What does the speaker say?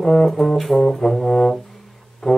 (no speech)